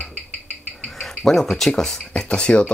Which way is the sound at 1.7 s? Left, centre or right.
Centre.